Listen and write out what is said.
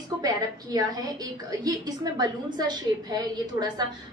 इसको पेयरअप किया है एक, ये इसमें बलून सा शेप है, ये थोड़ा सा।